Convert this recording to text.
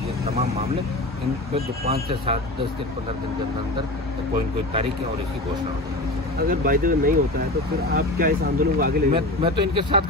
ये तमाम मामले इन पे 5 से 7, 10 दिन, 15 दिन के अंदर अंदर कोई न कोई तारीखें और इसकी घोषणा हो जाएगी। अगर by the way नहीं होता है तो फिर आप क्या इस आंदोलन को आगे ले? मैं तो इनके साथ।